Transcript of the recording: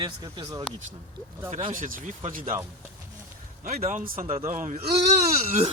W sklepie zoologicznym. Otwierają się drzwi, wchodzi Down. No i Down standardowo mówi.